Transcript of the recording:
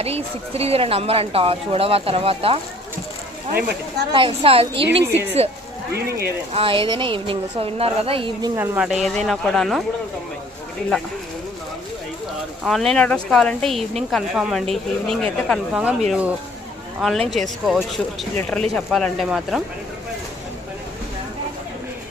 630 number అంట చూడవా తర్వాత. ఈవినింగ్ 6. ఈవినింగ్ ఏదైనా. ఏదైనా ఈవినింగ్. సో విన్నారు కదా, ఈవినింగ్ అనమాట ఏదైనా కూడాను. ఇలా ఆన్లైన్ ఆర్డర్స్ కావాలంటే ఈవినింగ్ కన్ఫామ్ అండి. ఈవినింగ్ అయితే కన్ఫామ్గా మీరు ఆన్లైన్ చేసుకోవచ్చు, లిటరలీ చెప్పాలంటే మాత్రం.